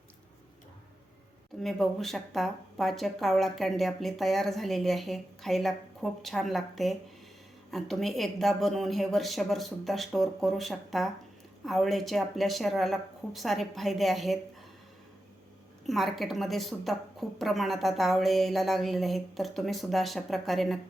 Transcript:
तुम्ही बघू शकता, पाचक आवळा कँडी आपली तयार झालेली आहे. खायला खूप छान लागते आणि तुम्ही एकदा बनवून हे वर्षभरसुद्धा स्टोअर करू शकता. आवळ्याचे आपल्या शरीराला खूप सारे फायदे आहेत. मार्केटमध्ये सुद्धा खूप प्रमाणात आता आवळे यायला लागलेले आहेत. तर तुम्ही सुद्धा अशा प्रकारे नक्की.